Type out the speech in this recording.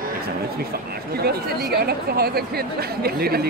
Ich sag, willst du mich verarschen? Die Würste liegen auch noch zu Hause im Kühlschrank. Nee, die liegen.